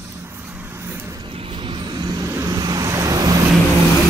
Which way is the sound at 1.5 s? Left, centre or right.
Right.